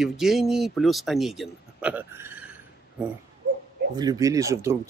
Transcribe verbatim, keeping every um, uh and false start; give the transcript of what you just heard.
Евгений плюс Онегин. Влюбились же друг.